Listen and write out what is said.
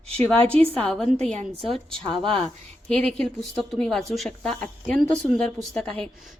शिवाजी सावंत यांचं छावा हे देखील पुस्तक तुम्ही वाचू शकता. अत्यंत सुंदर पुस्तक आहे.